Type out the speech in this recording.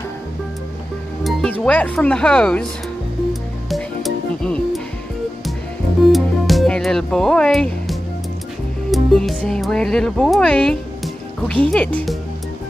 He's wet from the hose. Hey, little boy. He's a wet little boy. Go get it.